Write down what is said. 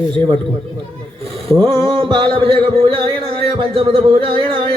పట్టుకో. ఓం బాలాభిషేక పూజాయనాయ పంచమృత పూజాయనాయ.